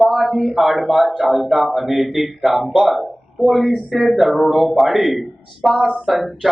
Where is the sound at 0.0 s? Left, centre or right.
Centre.